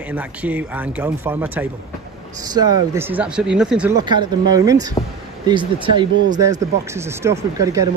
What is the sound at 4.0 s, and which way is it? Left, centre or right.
Speech, centre.